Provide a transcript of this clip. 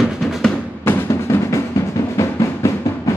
(no speech)